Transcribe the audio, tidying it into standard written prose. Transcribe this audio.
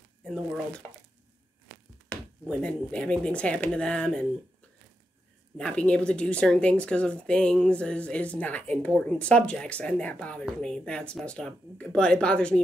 in the world. Women having things happen to them and not being able to do certain things because of things is not important subjects, and that bothers me. That's messed up. But it bothers me.